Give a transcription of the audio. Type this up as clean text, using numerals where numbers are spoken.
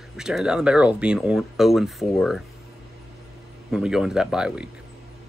We're staring down the barrel of being 0-4 when we go into that bye week.